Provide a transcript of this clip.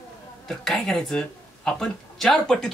तर काय करायचं, आपण चार पट्टी.